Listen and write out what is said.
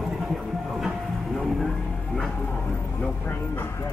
No nuts, no glory, no pain, no gain.